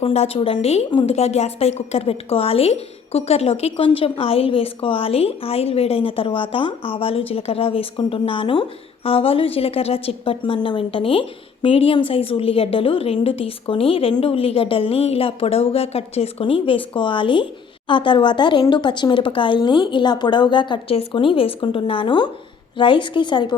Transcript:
చూడండి. ముందుగా గ్యాస్ పై కుక్కర్ పెట్టుకోవాలి. కుక్కర్లోకి కొంచెం ఆయిల్ వేసుకోవాలి. ఆయిల్ వేడైన తర్వాత ఆవాలు జీలకర్ర వేసుకుంటున్నాను. ఆవాలు జీలకర్ర చిట్పట్మన్న వెంటనే మీడియం సైజు ఉల్లిగడ్డలు 2 తీసుకొని 2 ఉల్లిగడ్డల్ని ఇలా పొడవుగా కట్ చేసుకొని వేసుకోవాలి. ఆ తర్వాత 2 పచ్చిమిరపకాయల్ని ఇలా పొడవుగా కట్ చేసుకొని వేసుకుంటున్నాను. రైస్కి.